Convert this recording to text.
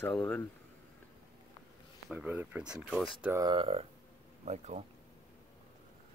Sullivan, my brother Prince and co-star Michael.